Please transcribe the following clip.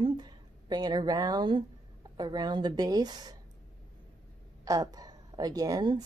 Bring it around the base, up again.